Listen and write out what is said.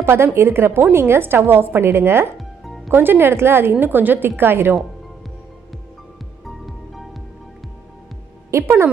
பதம் இருக்கிறப்போ நீங்கள் ஸ்டவ் ஆஃப் பண்ணிடுங்க. கொஞ்ச நேரத்தில் அது இன்னும் கொஞ்சம் திக்காயிரும். இப்போ நம்ம